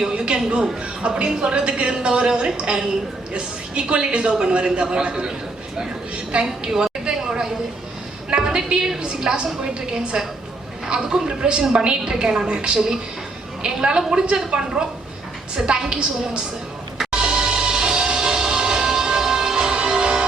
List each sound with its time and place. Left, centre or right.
0.0 s a sound: centre
1.4 s a woman's voice: right
6.3 s a sound: centre
9.0 s a woman's voice: centre
10.8 s a woman's voice: right
17.0 s music: centre